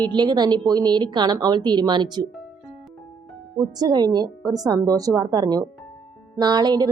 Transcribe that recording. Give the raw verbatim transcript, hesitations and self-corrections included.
വീട്ടിലേക്ക് തന്നെ പോയി നേരിൽ കാണാൻ അവൾ തീരുമാനിച്ചു. ഉച്ച കഴിഞ്ഞ് ഒരു സന്തോഷ വാർത്ത അറിഞ്ഞു. നാളെ എന്റെ.